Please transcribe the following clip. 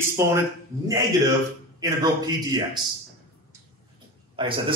Exponent negative integral p dx. Like I said, this